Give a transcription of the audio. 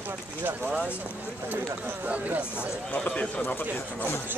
მაპატიეთ რა, მაპატიეთ რა, მაპატიეთ.